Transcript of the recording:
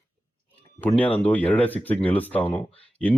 ಪುಣ್ಯ ನಂದು ಎರಡೇ ಸಿಕ್ಸಿಗೆ ನಿಲ್ಲಿಸ್ತಾವನು. ಇನ್ನು.